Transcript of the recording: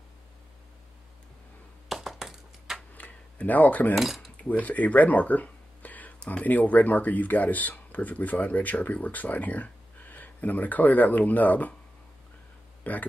And now I'll come in with a red marker. Any old red marker you've got is perfectly fine. Red Sharpie works fine here. And I'm going to color that little nub back.